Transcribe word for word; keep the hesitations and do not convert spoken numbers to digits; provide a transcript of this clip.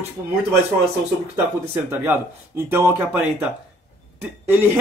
Tipo, muito mais informação sobre o que tá acontecendo, tá ligado? Então, ao que aparenta, ele.